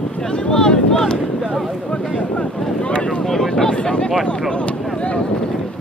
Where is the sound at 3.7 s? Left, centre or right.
Left.